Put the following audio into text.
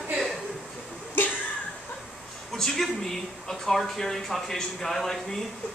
Would you give me, a card-carrying Caucasian guy like me,